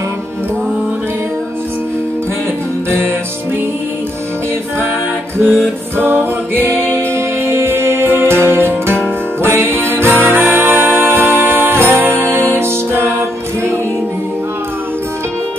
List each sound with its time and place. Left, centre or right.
5.4 s music: left
6.0 s music: right